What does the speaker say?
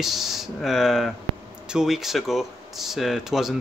2 weeks ago, it wasn't.